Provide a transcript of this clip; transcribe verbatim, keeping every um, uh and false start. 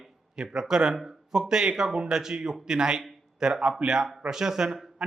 हे प्रकरण फक्त एका गुंडाची युक्ती नाही, तर आपल्या प्रशासन.